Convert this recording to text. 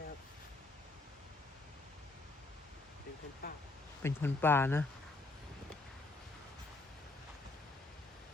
เป็นคนป่า เป็นคนป่านะ